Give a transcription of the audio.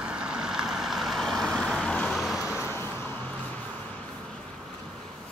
(no speech)